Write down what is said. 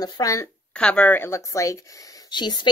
The front cover, it looks like she's